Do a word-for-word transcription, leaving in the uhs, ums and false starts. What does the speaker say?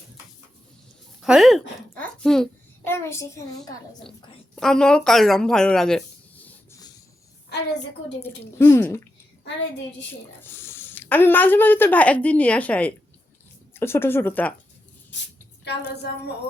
খাই। হুম। এই মিষ্টি খেয়ে আমি কালো জাম খাই। আমার কালো জাম ভালো লাগে। আর এই যে কুটি কুটি মিষ্টি। হুম। আর এই দুইটি সেরা। আমি মাঝে মাঝে তোর ভাই একদিন নিয়ে আসাই ছোট ছোটটা। কালো জাম।